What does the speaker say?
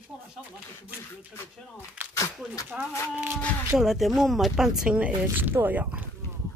Cho là để mua mấy bán sinh này chỉ多呀。